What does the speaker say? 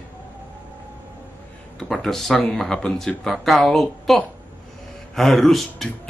Kepada Sang Maha Pencipta, kalau toh harus.